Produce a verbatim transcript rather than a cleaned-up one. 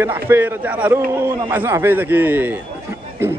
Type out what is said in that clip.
Na feira de Araruna, mais uma vez aqui.